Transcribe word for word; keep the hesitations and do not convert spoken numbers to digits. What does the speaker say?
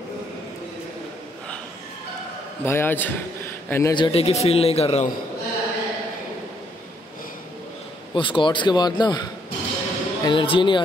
भाई आज एनर्जेटिक ही फील नहीं कर रहा हूँ। वो स्क्वाट्स के बाद ना एनर्जी नहीं आ।